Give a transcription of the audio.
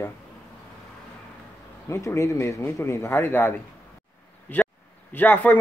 Muito lindo mesmo, muito lindo, raridade. Já foi.